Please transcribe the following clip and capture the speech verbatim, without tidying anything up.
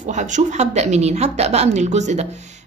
وهشوف هبدأ منين. هبدأ بقى من الجزء ده.